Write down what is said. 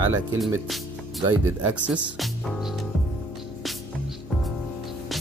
على كلمة Guided Access.